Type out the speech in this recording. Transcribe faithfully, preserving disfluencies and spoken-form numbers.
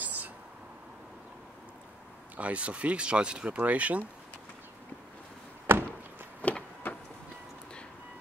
Isofix, child seat preparation.